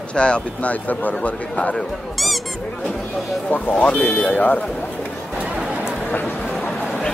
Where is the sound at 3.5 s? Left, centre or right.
Left.